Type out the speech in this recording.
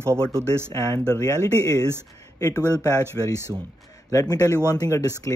Forward to this, and the reality is it will patch very soon. Let me tell you one thing, a disclaimer.